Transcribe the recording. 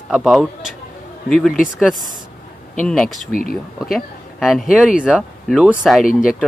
About we will discuss in next video. Okay, and here is a low side injector.